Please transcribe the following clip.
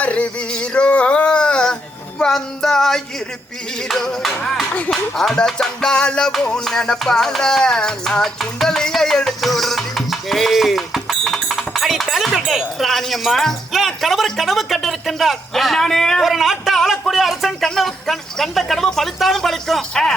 வருவீரோ வந்தா இருப்பீரோ, அட சண்டால நினைப்பால நான் சுண்டலைய எடுத்து விடுறது. அடி தலைப்பெட்டை ராணியம்மா, ஏன் கணவர் கனவு கண்டிருக்கின்றார்? என்னானே? ஒரு நாட்டை ஆளக்கூடிய அரசன் கண்ட கனவு பலித்தாலும் பலிக்கும்.